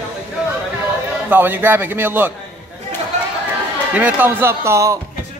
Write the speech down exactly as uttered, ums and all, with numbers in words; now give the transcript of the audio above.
Thal, when you grab it, give me a look. Give me a thumbs up, Thal.